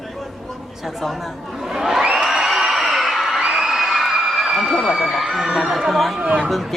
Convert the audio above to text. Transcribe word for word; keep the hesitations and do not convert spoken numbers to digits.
ฉากสองมา มันพูดว่าจะบอก อย่าเพิ่งนะอย่าเพิ่ง.